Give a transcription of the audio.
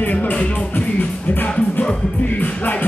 Lurking on keys, and I do work for these like.